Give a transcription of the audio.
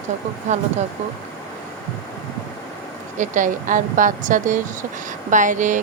থাকুক, ভালো থাকুক, এটাই। আর বাচ্চাদের বাইরে।